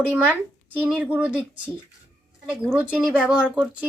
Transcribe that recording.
পরিমাণ চিনির গুঁড়ো দিচ্ছি। এখানে গুঁড়ো চিনি ব্যবহার করছি।